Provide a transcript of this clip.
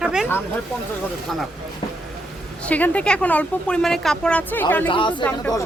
থান হয় 50 গজের থানা। সেখান থেকে এখন অল্প পরিমাণে কাপড় আছে, এই কারণে কিন্তু দামটা।